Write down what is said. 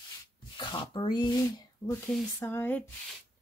coppery looking side.